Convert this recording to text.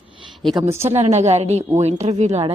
ఇక ముచ్చర్ల అరుణ గారిని ఓ ఇంటర్వ్యూలో.